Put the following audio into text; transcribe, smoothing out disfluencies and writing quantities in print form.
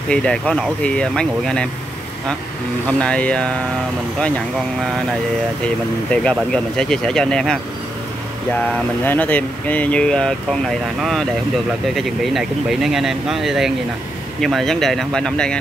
Khi đề khó nổ khi máy nguội nha anh em. Đó, hôm nay mình có nhận con này thì mình tìm ra bệnh rồi mình sẽ chia sẻ cho anh em ha. Và mình nói thêm cái như con này là nó đề không được là cái chuẩn bị này cũng bị nữa nha anh em, nó đen gì nè. Nhưng mà vấn đề này không phải nằm đây nha.